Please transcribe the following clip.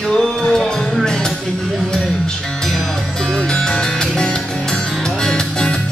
Your image.